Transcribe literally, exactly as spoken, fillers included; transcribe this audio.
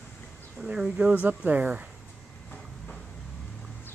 And there he goes up there.